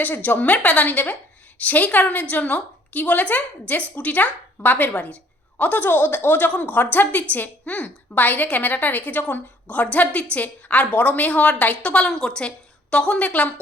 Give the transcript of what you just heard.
এসে জম্মের প্যাদানি দেবে। সেই কারণের জন্য কি বলেছে যে স্কুটিটা বাপের বাড়ির। অথচ ও যখন ঘর ঝাড় দিচ্ছে, বাইরে ক্যামেরাটা রেখে যখন ঘর ঝাড় দিচ্ছে আর বড় মেয়ে হওয়ার দায়িত্ব পালন করছে, তখন দেখলাম।